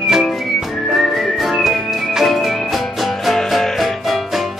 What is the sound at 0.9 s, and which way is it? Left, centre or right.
Whistling, centre.